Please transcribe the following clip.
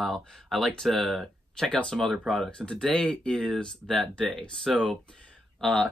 I like to check out some other products, and today is that day. So a